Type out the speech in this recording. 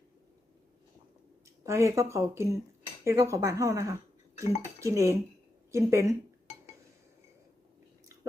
ถ้าเฮ็ดกับข้าวกินเฮ็ดกับข้าวบ้านเฮานะคะ กินเอง กินเป็น